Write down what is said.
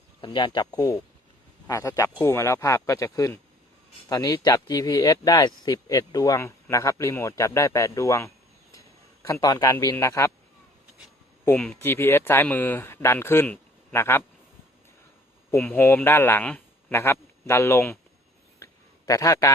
สัญญาณจับคู่ ถ้าจับคู่มาแล้วภาพก็จะขึ้น ตอนนี้จับ GPS ได้ 11 ดวงนะครับ รีโมทจับได้ 8 ดวง ขั้นตอนการบินนะครับ ปุ่ม GPS ซ้ายมือดันขึ้นนะครับ ปุ่ม Home ด้านหลังนะครับ ดันลง แต่ถ้าการ